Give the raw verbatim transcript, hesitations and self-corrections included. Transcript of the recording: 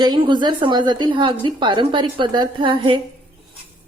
जैन गुजर समाजातील हा अगदी पारंपरिक पदार्थ आहे.